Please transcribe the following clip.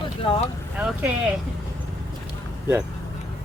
Long. โอเค Yeah.